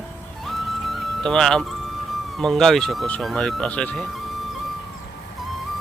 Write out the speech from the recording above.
તમે આમ મંગાવી શકો છો અમારી પાસેથી.